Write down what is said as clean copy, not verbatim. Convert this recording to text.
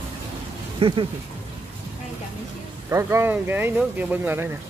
Có cái ấy nước kia bưng lại đây nè.